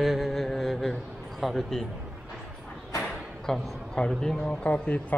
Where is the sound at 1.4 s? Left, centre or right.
Centre.